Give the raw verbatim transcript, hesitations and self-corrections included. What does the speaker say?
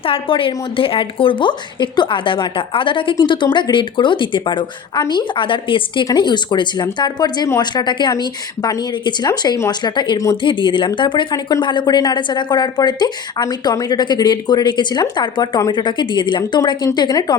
তারপর এর মধ্যে অ্যাড করব একটু আদা বাটা। আদাটাকে কিন্তু তোমরা গ্রেট করেও দিতে পারো। আমি আদার পেস্টটি এখানে ইউজ করেছিলাম। তারপর যে মশলাটাকে আমি বানিয়ে রেখেছিলাম সেই মশলাটা এর মধ্যেই দিয়ে দিলাম। তারপরে খানিকক্ষণ ভালো করে নাড়াচাড়া করার পরেতে আমি টমেটোটাকে গ্রেট করে রেখেছিলাম, তারপর টমেটোটাকে দিয়ে দিলাম। তোমরা কিন্তু এখানে।